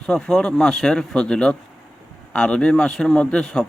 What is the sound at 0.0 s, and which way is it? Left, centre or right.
A man's voice, centre.